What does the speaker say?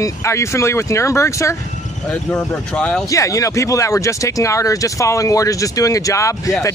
Are you familiar with Nuremberg, sir? Nuremberg trials? Yeah, you know, people that were just taking orders, just following orders, just doing a job, that